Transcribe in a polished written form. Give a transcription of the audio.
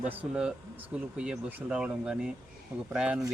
బస్సులో స్కూల్కి పోయే బస్సులు రావడం కానీ ఒక ప్రయాణం.